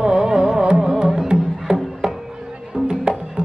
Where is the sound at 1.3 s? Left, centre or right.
Right.